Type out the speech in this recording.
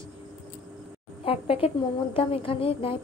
এক প্যাকেট মোমোর দাম এখানে নেয়।